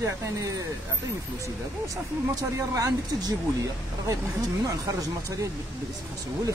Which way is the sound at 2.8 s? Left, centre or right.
Right.